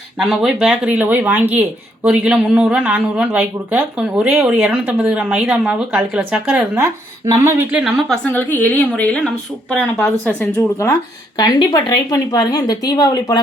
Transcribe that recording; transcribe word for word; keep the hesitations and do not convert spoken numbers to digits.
நம்ம போய் பேக்கரியில் போய் வாங்கி ஒரு கிலோ முந்நூறுரூவா நானூறுரூவான்னு வாங்கி கொடுக்க கொஞ்சம் ஒரே ஒரு இரநூத்தம்பது கிராம் மைதா மாவு, கால் கிலோ சர்க்கரை இருந்தால் நம்ம வீட்டில் நம்ம பசங்களுக்கு எளிய முறையில் நம்ம சூப்பரான பாதுஷா செஞ்சு கொடுக்கலாம். கண்டிப்பாக ட்ரை பண்ணி பாருங்கள். இந்த தீபாவளி பழ.